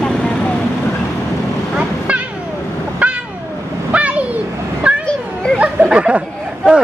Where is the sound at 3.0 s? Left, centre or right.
Centre.